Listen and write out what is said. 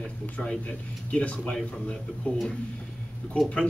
International trade that get us away from the core principles.